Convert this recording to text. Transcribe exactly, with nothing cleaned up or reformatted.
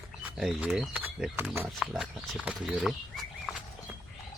এই যে দেখুন মাছ লাফাচ্ছে কত জোরে।